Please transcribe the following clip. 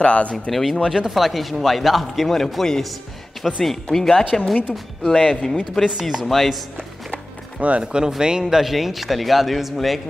Traz, entendeu? E não adianta falar que a gente não vai dar, porque, mano, eu conheço. Tipo assim, o engate é muito leve, muito preciso, mas, mano, quando vem da gente, tá ligado? Eu e os moleques,